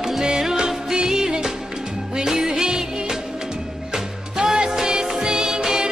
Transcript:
Mental feeling when you hear voices singing.